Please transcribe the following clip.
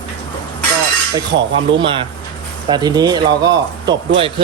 ก็ไปขอความรู้มา แต่ทีนี้เราก็จบด้วยเครื่อง